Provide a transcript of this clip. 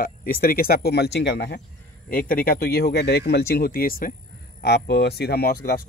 इस तरीके से आपको मल्चिंग करना है। एक तरीका तो ये हो गया, डायरेक्ट मल्चिंग होती है, इसमें आप सीधा मॉस ग्रास।